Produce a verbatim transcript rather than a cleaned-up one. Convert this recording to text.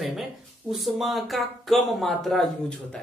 में उष्मा का कम मात्रा यूज होता है।